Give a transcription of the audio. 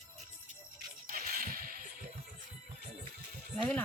నవీన.